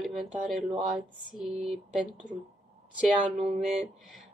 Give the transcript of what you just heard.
Alimentare luați, pentru ce anume.